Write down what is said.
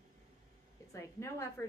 It's like no effort.